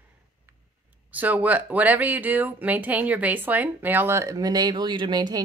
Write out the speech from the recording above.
So whatever you do, maintain your baseline. May Allah enable you to maintain